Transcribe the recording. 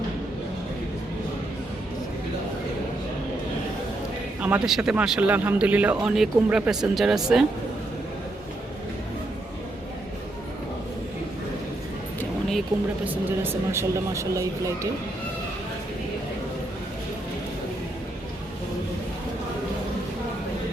আমাদের সাথে মাশাআল্লাহ আলহামদুলিল্লাহ অনেক উমরা প্যাসেঞ্জার আছে, অনেক উমরা প্যাসেঞ্জার আছে মাশাআল্লাহ মাশাআল্লাহ এই ফ্লাইটে।